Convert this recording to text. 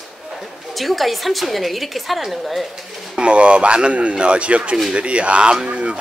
지금까지 30년을 이렇게 살았는 걸. 뭐 많은 지역 주민들이 암.